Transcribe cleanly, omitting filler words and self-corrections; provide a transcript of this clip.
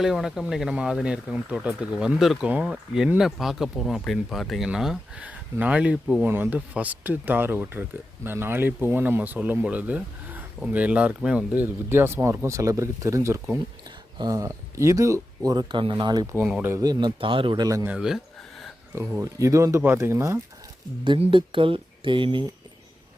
வணக்கம். இன்றைக்கி நம்ம ஆதனி இருக்கும் தோட்டத்துக்கு வந்திருக்கோம். என்ன பார்க்க போகிறோம் அப்படின்னு பார்த்தீங்கன்னா, நாழிப்பூவன் வந்து ஃபஸ்ட்டு தாறு விட்டுருக்கு. இந்த நாழிப்பூவன் நம்ம சொல்லும் பொழுது உங்கள் எல்லாருக்குமே வந்து இது வித்தியாசமாக இருக்கும், சில பேருக்கு தெரிஞ்சிருக்கும். இது ஒரு கண்ணு நாழிப்பூவனோட இது இன்னும் தாறு விடலைங்க. இது வந்து பார்த்திங்கன்னா திண்டுக்கல் தேனி.